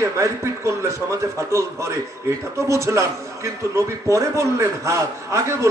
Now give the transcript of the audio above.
মারপিট করলে সমাজে ফাটল ধরে, এটা তো বুঝলাম, কিন্তু নবী পরে বললেন হাত, আগে।